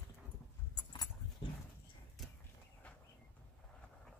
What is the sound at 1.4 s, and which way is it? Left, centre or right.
Dog, centre.